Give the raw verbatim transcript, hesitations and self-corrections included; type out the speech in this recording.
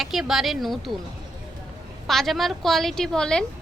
একেবারে নতুন। পাজামার কোয়ালিটি বলেন।